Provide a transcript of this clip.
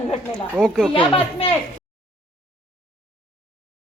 संघटनेला. या बातम्या आहेत.